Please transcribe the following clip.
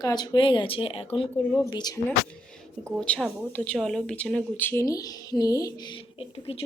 কাজ হয়ে গেছে, এখন করব বিছানা গোছাবো। তো চলো বিছানা গুছিয়ে নিই, নিয়ে একটু কিছু।